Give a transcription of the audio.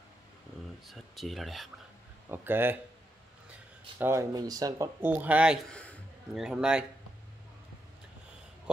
Rất chỉ là đẹp. Ok. Rồi mình sang con U2 ngày hôm nay.